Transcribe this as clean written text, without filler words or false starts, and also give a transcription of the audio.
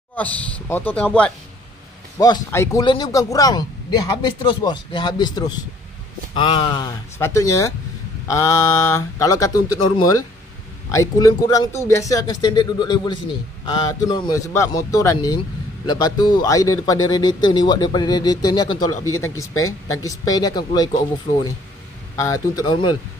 Bos, motor tengah buat. Bos, air coolant ni bukan kurang. Dia habis terus, bos. Dia habis terus. Sepatutnya kalau kata untuk normal, air coolant kurang tu biasa akan standard duduk level sini. Tu normal sebab motor running. Lepas tu air daripada radiator ni, wap daripada radiator ni akan tolak pergi ke tangki spare. Tangki spare ni akan keluar ikut overflow ni. Tu untuk normal.